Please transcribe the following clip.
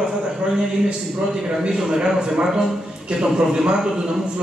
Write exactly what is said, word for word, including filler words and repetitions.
Αυτά τα χρόνια είμαι στην πρώτη γραμμή των μεγάλων θεμάτων και των προβλημάτων του νομού.